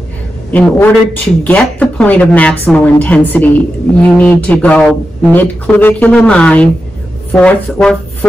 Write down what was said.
In order to get the point of maximal intensity, you need to go mid-clavicular line, fourth or